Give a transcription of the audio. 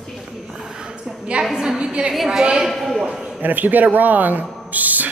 Yeah, because when you get it right. And if you get it wrong,